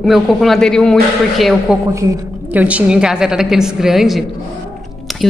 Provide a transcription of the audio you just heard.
O meu coco não aderiu muito porque o coco que eu tinha em casa era daqueles grandes. E